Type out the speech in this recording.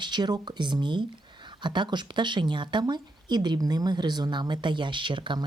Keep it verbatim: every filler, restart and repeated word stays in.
Ящірок, змій, а також пташенятами і дрібними гризунами та ящірками.